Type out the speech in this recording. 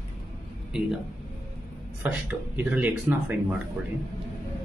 ಈಗ ಫಸ್ಟು ಇದರಲ್ಲಿ ಎಕ್ಸ್ನ ಫೈಂಡ್ ಮಾಡ್ಕೊಳ್ಳಿ.